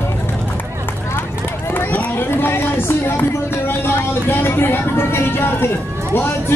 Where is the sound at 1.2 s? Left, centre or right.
Left.